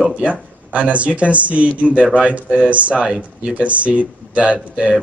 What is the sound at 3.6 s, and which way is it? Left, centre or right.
Speech, right.